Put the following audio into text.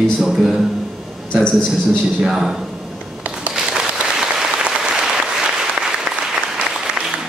一首歌，在这城市写下。